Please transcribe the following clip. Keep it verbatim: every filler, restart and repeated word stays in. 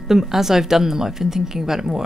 As I've done them, I've been thinking about it more.